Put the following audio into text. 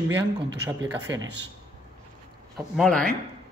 Symbian con tus aplicaciones. Mola, ¿eh?